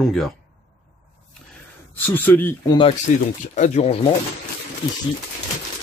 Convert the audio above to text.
Longueur. Sous ce lit, on a accès donc à du rangement. Ici.